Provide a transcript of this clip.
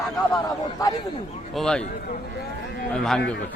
ও ভাই, আমি ভাঙবে।